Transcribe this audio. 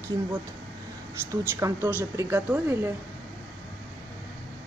Таким вот штучкам тоже приготовили.